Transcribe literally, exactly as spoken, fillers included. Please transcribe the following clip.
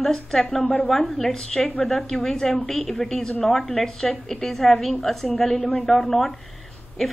The step number one, let's check whether queue is empty. If it is not, let's check it is having a single element or not. If